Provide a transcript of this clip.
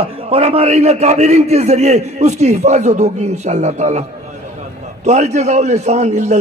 और हमारे इन अकाबिरीन के ज़रिए उसकी हिफाजत होगी इंशाअल्लाह ताला। तो हल जज़ाउल एहसान इल्ला।